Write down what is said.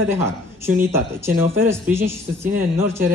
De har și unitate, ce ne oferă sprijin și susținere în orice.